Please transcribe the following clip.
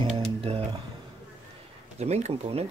And the main component.